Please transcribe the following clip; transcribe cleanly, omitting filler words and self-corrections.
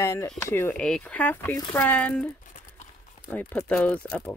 And to a crafty friend. Let me put those up over.